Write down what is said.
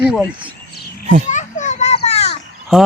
হ্যাঁ।